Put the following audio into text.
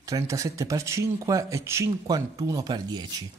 37 per 5 e 51 per 10.